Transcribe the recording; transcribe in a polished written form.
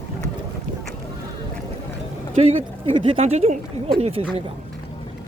저 이거 뒤에 단체 좀 이거 올려줄 수 있습니까?